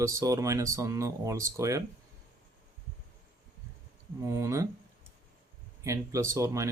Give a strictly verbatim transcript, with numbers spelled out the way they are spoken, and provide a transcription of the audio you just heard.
Plus or minus ഒന്ന് whole square, മൂന്ന് N plus or minus.